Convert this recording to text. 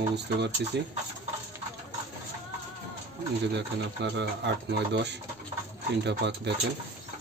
বুঝতে পারতেছি। যে দেখেন আপনারা 8, 9, 10 তিনটা পাক দেখেন।